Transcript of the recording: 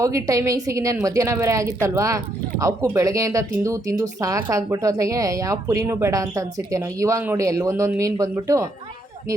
ಹೋಗಿ ಟೈಮಿಂಗ್ಸಿಗೆ ಇನ್ನೇನು ಮಧ್ಯಾಹ್ನ ಬೇರೆ ಆಗಿತ್ತಲ್ವಾ, ಅವಕ್ಕೂ ಬೆಳಗ್ಗೆಯಿಂದ ತಿಂದು ತಿಂದು ಸಾಕಾಗ್ಬಿಟ್ಟು ಅತ್ಲಾಗೆ ಯಾವ ಪುರಿನೂ ಬೇಡ ಅಂತ ಅನ್ಸುತ್ತೇನೋ. ಇವಾಗ ನೋಡಿ ಅಲ್ಲಿ ಒಂದೊಂದು ಮೀನು ಬಂದ್ಬಿಟ್ಟು.